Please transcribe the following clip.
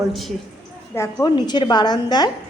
বলছি। দেখো নিচের বারান্দায়।